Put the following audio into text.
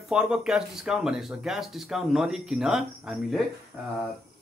फर्गो क्यास डिस्काउन्ट भनेको छ। क्यास डिस्काउन्ट नलिकन हामीले।